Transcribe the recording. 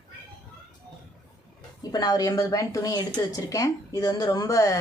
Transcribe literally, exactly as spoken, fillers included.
இப்போ நான் ஒரு எண்பது பாயிண்ட் துணி எடுத்து வச்சுருக்கேன். இது வந்து ரொம்ப